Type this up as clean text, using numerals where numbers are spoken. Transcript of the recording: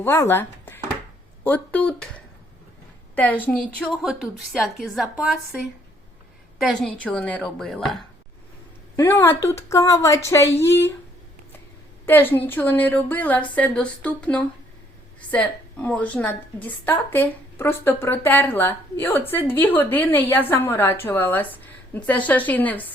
Вала. Отут теж нічого, тут всякі запаси, теж нічого не робила. Ну, а тут кава, чаї, теж нічого не робила, все доступно, все можна дістати, просто протерла. І оце 2 години я заморачувалась. Це ще ж і не все.